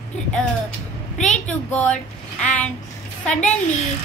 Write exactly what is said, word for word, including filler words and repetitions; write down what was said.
uh, pray to God, and suddenly.